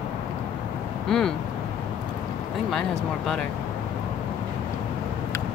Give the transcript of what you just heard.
I think mine has more butter.